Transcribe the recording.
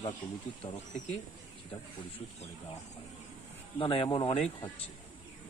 বা কমিটির তরফ থেকে সেটা পরিশোধ করে দেওয়া হয়। না না, এমন অনেক হচ্ছে।